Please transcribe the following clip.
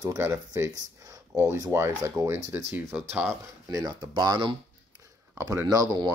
Still got to fix all these wires that go into the TV from the top and then at the bottom. I'll put another one.